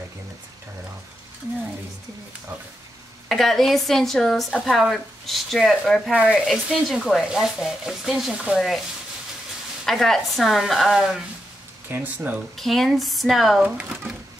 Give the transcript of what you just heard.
Back in it, turn it off. No, I just did it. Okay. I got the essentials, a power strip or a power extension cord. That's it, extension cord. I got some canned snow. Canned snow.